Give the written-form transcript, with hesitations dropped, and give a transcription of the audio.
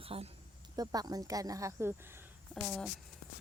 ค่ะเปรี้ยวปากเหมือนกันนะคะ คือ